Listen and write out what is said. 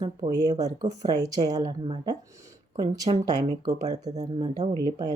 పోయే వరకు ఫ్రై చేయాలన్నమాట. కొంచెం టైం ఎక్కువ పడుతుంది అనమాట ఉల్లిపాయలు.